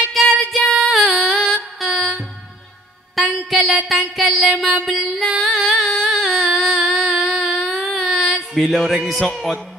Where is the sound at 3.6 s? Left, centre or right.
Centre.